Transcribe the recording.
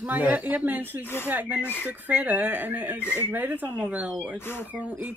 Maar je hebt mensen die zeggen, ja, ik ben een stuk verder en ik weet het allemaal wel. Ik wil gewoon iets.